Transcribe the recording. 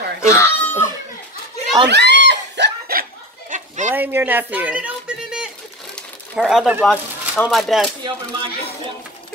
Blame your nephew. Started opening it. Her other box on my desk. She opened my gift.